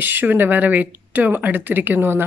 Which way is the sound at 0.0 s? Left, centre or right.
Right.